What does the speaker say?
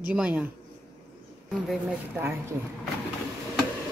De manhã. Vamos ver como é que tá aqui.